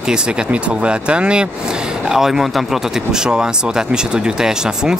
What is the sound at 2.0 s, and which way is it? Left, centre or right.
Speech, centre.